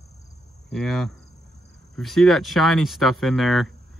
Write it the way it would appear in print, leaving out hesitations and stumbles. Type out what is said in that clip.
Yeah. If you see that shiny stuff in there,